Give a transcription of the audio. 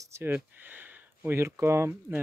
Огірка.